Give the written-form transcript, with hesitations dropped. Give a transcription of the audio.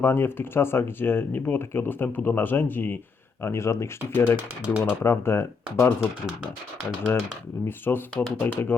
W tych czasach, gdzie nie było takiego dostępu do narzędzi, ani żadnych szlifierek, było naprawdę bardzo trudne. Także mistrzostwo tutaj tego